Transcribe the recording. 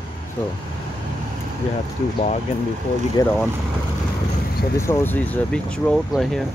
So you have to bargain before you get on. So this whole is a beach road right here.